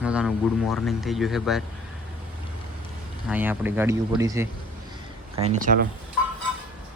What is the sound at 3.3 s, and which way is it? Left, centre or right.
A man's voice, centre.